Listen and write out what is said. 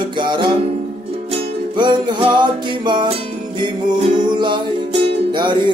Sekarang penghakiman dimulai dari.